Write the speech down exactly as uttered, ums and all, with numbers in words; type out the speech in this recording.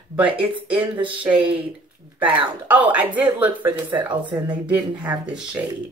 But it's in the shade Bound. Oh, I did look for this at Ulta and they didn't have this shade.